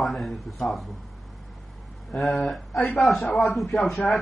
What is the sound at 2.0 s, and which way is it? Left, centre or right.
A man's voice, centre.